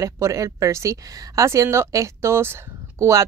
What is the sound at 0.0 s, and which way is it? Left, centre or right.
Speech, right.